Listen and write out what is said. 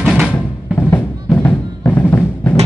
(no speech)